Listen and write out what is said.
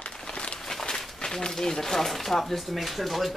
One of these across the top just to make sure the lid